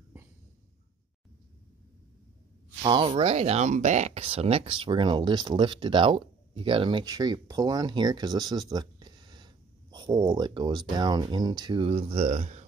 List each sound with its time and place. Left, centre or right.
2.8 s speech: right